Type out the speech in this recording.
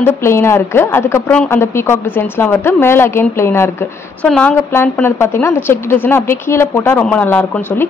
வந்து பிளெயினாக இருக்குது. அதுக்கப்புறம் அந்த பீகாக் டிசைன்ஸ்லாம் வருது, மேலே அகெயின் பிளெயினாக இருக்குது. ஸோ நாங்கள் பிளான் பண்ணது பார்த்தீங்கன்னா அந்த செக் டிசைனை அப்படியே கீழே போட்டால் ரொம்ப நல்லாயிருக்கும்னு சொல்லி.